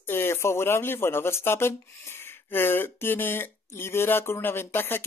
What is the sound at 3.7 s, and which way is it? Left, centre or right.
Speech, left.